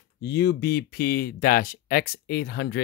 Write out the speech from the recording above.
UBP-X800